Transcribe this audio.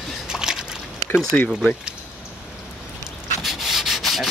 Conceivably.